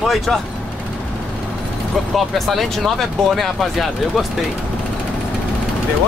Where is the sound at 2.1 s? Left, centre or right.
Centre.